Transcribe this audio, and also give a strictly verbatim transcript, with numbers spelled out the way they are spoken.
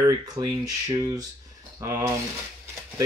Very clean shoes. Um, they